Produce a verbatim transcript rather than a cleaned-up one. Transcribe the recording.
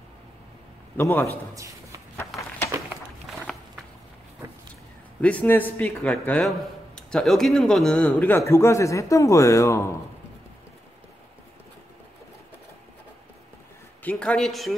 넘어갑시다. Listen and speak 갈까요? 자, 여기 있는 거는 우리가 교과서에서 했던 거예요. 빈칸이 중요.